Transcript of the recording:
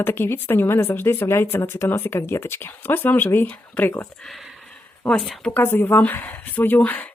На такій відстані у мене завжди з'являються на цвітоносиках діточки. Ось вам живий приклад. Ось, показую вам свою.